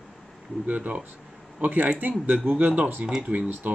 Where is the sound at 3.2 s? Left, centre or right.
Right.